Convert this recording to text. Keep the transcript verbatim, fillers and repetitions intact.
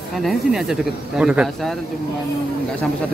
Kandangnya sini aja deket dari Oh, deket. Pasar, cuman nggak sampai satu.